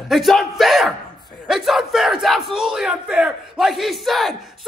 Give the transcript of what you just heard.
It's unfair. It's unfair. It's absolutely unfair. Like he said.